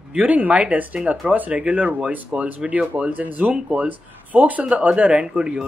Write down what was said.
During my testing across regular voice calls, video calls and Zoom calls, folks on the other end could hear